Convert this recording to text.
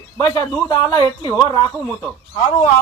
બસ આ દૂધ આલે એટલી હોર રાખું હું તો. સારું.